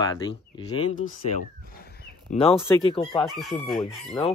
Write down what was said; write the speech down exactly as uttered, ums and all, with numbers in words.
Hein? Gente do céu. Não sei o que que eu faço com esse boi. Não.